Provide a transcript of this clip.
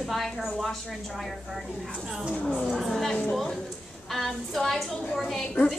Buy her a washer and dryer for our new house. Isn't that cool? So I told Jorge, this